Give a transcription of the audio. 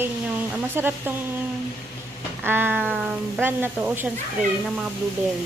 Yung masarap tong brand na to, Ocean Spray ng mga blueberry.